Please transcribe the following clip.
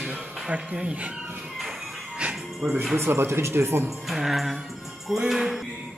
Ouais, mais je baisse la batterie du téléphone.